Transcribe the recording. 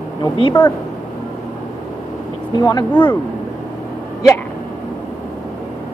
No Bieber? Makes me want to groove. Yeah.